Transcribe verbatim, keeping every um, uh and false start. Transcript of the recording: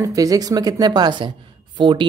Physics में कितने पास हैं? फोर्टीन।